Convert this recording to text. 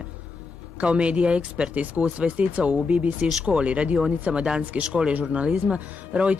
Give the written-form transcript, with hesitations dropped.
Kao medija ekspert iskustvo je sticao u BBC školi, radionicama Danske škole žurnalizma, Reuters.